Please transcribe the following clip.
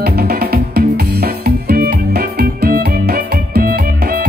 (no speech)